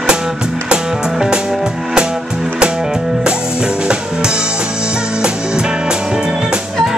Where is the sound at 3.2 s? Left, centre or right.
Centre.